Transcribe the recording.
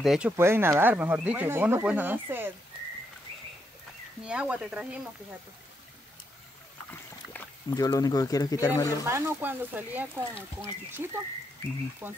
De hecho, pueden nadar, mejor dicho. Bueno, vos no puedes nadar. Sed. Ni agua te trajimos, fíjate. Yo lo único que quiero es quitarme. Mira, mi hermano cuando salía con el chichito, con